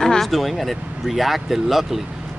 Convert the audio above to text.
It was doing, and it reacted luckily.